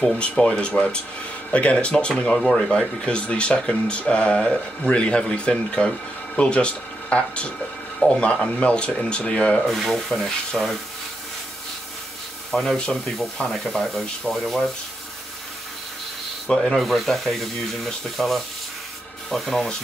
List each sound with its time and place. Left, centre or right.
0.2 s speech: left
2.3 s speech: centre
3.1 s speech: left
9.7 s speech: centre
10.6 s speech: centre
12.5 s speech: centre
13.5 s speech: centre
16.4 s rub: centre
16.7 s speech: centre